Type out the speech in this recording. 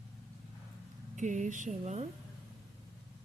Keshava.